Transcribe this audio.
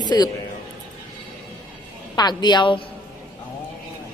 สืบ ปากเดียว